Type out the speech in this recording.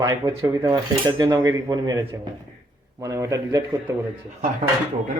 ভাইপোর ছবিতে আমার সেইটার জন্য আমাকে রিপোর্ট মেরেছে, মানে ওটা ডিলিট করতে বলেছে। ওখানে।